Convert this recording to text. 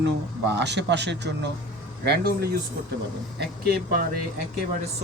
বা আশেপাশের জন্য র্যান্ডমলি ইউজ করতে পারবেন। একেবারে একেবারে।